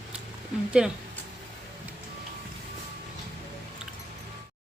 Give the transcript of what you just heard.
తిను.